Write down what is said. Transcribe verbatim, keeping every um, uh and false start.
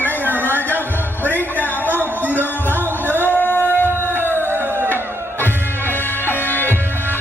လိုက်ရပါကြောင်းပရိသတ်အပေါင်းသူတော်ကောင်းတို့။